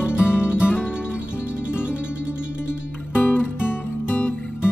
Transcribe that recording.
(no speech)